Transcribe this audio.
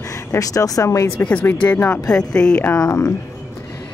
There's still some weeds because we did not put the